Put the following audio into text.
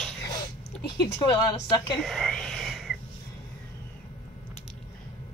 You do a lot of sucking.